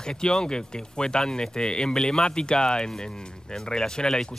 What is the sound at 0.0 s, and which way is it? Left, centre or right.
Speech, centre.